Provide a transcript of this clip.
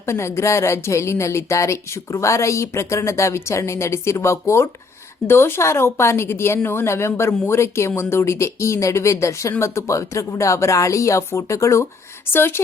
ಅಗ್ರಹಾರ ಜೈಲಿನಲ್ಲಿದ್ದಾರೆ. ಶುಕ್ರವಾರ ಈ ಪ್ರಕರಣದ ವಿಚಾರಣೆ ನಡೆಸಿರುವ ಕೋರ್ಟ್ ದೋಷಾರೋಪ ನಿಗದಿಯನ್ನು ನವೆಂಬರ್ 3ಕ್ಕೆ ಮುಂದೂಡಿದೆ. ಈ ನಡುವೆ ದರ್ಶನ್ ಮತ್ತು ಪವಿತ್ರಗೌಡ ಅವರ ಹಳೆಯ ಫೋಟೋಗಳು ಸೋಷಿಯಲ್